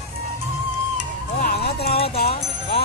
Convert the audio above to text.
हांगाच रावता.